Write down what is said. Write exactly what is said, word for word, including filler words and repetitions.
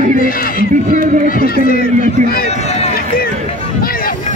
বিশাল বড় ছক্কা মারলেন ইয়াসিন।